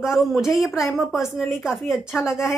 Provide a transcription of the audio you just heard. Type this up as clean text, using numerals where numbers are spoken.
तो मुझे ये प्राइमर पर्सनली काफ़ी अच्छा लगा है।